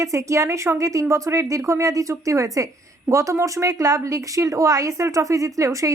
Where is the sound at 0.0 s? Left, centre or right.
Right.